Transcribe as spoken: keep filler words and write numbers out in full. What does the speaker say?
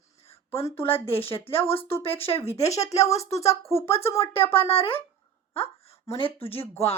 पण तुला देशातल्या वस्तूपेक्षा विदेशातल्या वस्तूचा खूपच मोठेपणा रे. हा, म्हणे तुझी गा.